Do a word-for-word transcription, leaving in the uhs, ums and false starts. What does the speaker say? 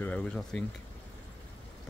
Two hours, I think.